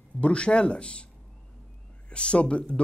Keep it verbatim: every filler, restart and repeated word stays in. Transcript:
Bruxelas, sob.